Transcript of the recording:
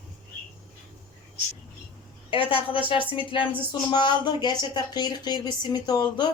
Evet arkadaşlar, simitlerimizi sunuma aldık. Gerçekten kıyır kıyır bir simit oldu.